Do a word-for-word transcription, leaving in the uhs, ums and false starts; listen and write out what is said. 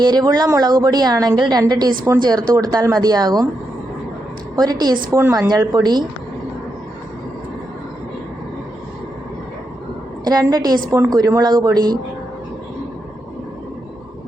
എരിവുള്ള മുളക് പൊടിയാണെങ്കിൽ രണ്ട് ടീസ്പൂൺ ചേർത്ത് കൊടുത്താൽ മതിയാകും. ഒരു ടീസ്പൂൺ മഞ്ഞൾപ്പൊടി, രണ്ട് ടീസ്പൂൺ കുരുമുളക് പൊടി.